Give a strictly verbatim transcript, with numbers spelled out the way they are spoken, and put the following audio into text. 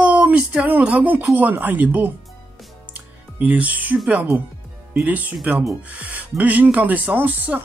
Oh, Mystérion, le dragon couronne. Ah, il est beau. Il est super beau. Il est super beau. Bugine Incandescence.